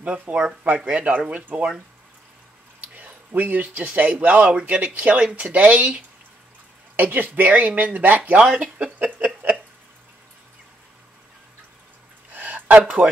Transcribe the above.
Before my granddaughter was born, we used to say, well, are we going to kill him today and just bury him in the backyard? Of course,